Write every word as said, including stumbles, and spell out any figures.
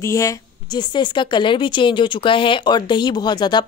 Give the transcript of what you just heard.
दी है, जिससे इसका कलर भी चेंज हो चुका है और दही बहुत ज़्यादा।